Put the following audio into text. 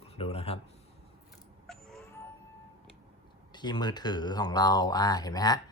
ดูนะครับ ที่มือถือของเรา เห็นไหมฮะ